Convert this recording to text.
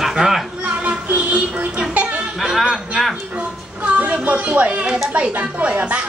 Rồi. Mẹ nha. Được 1 tuổi, người ta 7-8 tuổi à bạn?